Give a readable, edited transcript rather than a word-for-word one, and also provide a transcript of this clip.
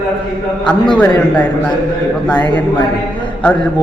അന്ന് വരെ ഉണ്ടായിരുന്ന ഇപ്പം നായകന്മാർ അവരൊരു.